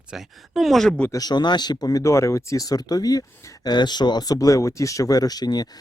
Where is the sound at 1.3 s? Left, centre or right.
Left.